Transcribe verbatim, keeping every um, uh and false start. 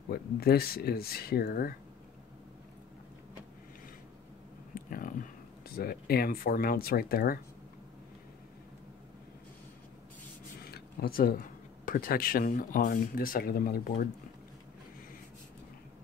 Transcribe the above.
What this is here. Um, there's a A M four mounts right there. Lots of protection on this side of the motherboard.